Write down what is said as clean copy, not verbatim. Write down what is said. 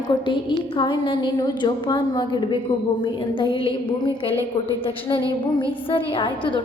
ಕೊಟ್ಟು, ಈ ಕಾಯಿನ್ನ ನೀನು ಜೋಪಾನವಾಗಿಡಬೇಕು ಭೂಮಿ ಅಂತ ಹೇಳಿ ಭೂಮಿ ಕೈಲೇ ಕೊಟ್ಟಿದ ತಕ್ಷಣವೇ ಭೂಮಿ ಸರಿ ಆಯಿತು.